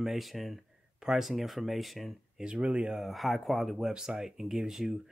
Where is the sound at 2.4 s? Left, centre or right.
Right.